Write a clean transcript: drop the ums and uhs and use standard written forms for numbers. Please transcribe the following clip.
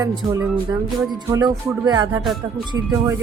ঝোলের মধ্যে। আমি তো ভাবছি ঝোলেও ফুটবে আধাটা, তখন সিদ্ধ হয়ে।